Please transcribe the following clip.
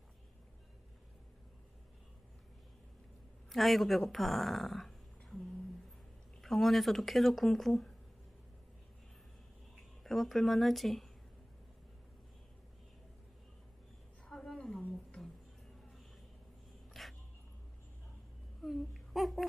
아이고 배고파. 병원에서도 계속 굶고 배고플만 하지. 사료는 안 먹던.